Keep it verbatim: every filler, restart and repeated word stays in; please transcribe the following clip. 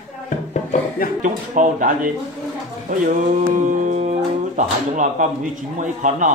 Chúng thâu đã gì bây giờ tao hai chúng là có mũi chỉ mỗi khó nó.